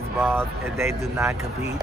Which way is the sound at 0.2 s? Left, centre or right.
Centre.